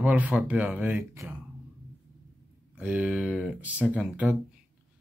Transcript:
On va le frapper avec 54.